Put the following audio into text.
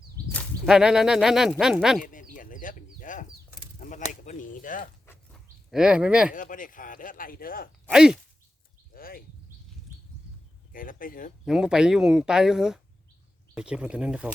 นั่นนั่นนั่นนั่นนั่นนั่นนั่น แม่เบียดเลยเด้อเป็นดีเด้อมันมาไล่กับบ่หนีเด้อ เอ้ยแม่แม่ เด้อบ่ได้ขาเด้อไล่เด้อ ไป เอ้ยไกลแล้วไปเถอะ ยังบ่ไปอยู่หมุงตายอยู่เหรอไปเก็บมันตัวนั้นนะครับ